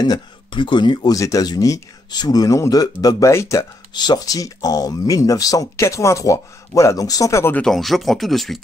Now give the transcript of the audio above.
Plus connu aux États-Unis sous le nom de Bug Bite, sorti en 1983. Voilà, donc sans perdre de temps, je prends tout de suite.